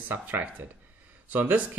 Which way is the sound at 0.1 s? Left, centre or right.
Right.